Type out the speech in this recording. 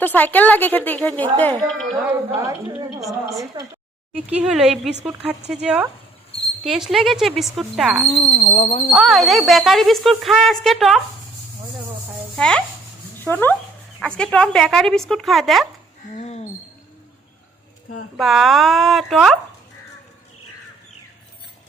তো সাইকেল লাগে এখান থেকে এখানে যেতে। কি হলো, এই বিস্কুট খাচ্ছে যে ও? টেস্ট লেগেছে বিস্কুটটা? ও, এই দেখ, বেকারি বিস্কুট খায় আজকে টম। হ্যাঁ শোনো, আজকে Tom bakery biscuit খায় দেখ। বা টম।